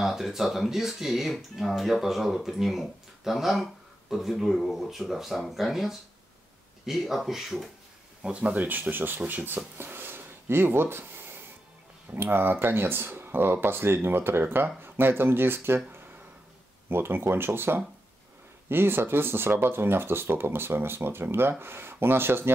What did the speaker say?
На 30-м диске, и я, пожалуй, подниму тонарм, подведу его вот сюда в самый конец и опущу. Вот смотрите, что сейчас случится. И вот конец последнего трека на этом диске. Вот он кончился. И, соответственно, срабатывание автостопа мы с вами смотрим. Да? У нас сейчас не